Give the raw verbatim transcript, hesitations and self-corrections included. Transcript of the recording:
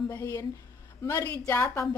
Tambahin merica, tambah.